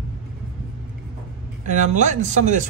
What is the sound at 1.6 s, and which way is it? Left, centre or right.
Speech, right.